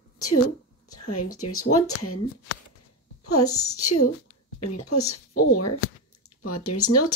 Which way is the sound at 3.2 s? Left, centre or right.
Left.